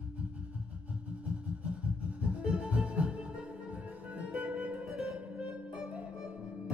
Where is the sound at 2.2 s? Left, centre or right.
Right.